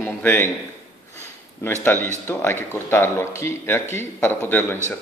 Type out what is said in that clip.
Como ven, no está listo, hay que cortarlo aquí y aquí para poderlo insertar.